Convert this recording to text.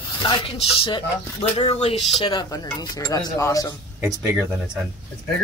I can sit, literally sit up underneath here. That's awesome. It's bigger than a tent. It's bigger?